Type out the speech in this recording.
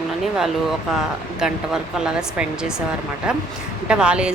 వాళ్ళు ఒక గంట వరకు అలాగా స్పెండ్ చేసేవారు అనమాట. అంటే వాళ్ళ ఏజ్.